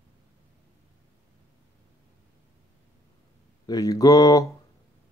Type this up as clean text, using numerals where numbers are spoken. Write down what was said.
There you go.